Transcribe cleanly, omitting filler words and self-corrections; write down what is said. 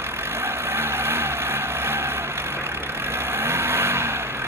(no speech)